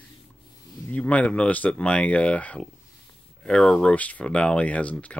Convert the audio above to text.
You might have noticed that my Arrow Roast finale hasn't come.